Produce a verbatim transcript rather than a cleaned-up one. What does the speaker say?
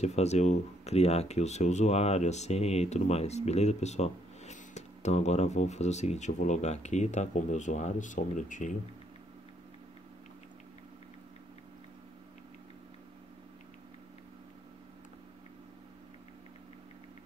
Fazer o criar aqui o seu usuário, a senha e tudo mais, beleza, pessoal? Então agora vou fazer o seguinte, eu vou logar aqui, tá, com o meu usuário, só um minutinho.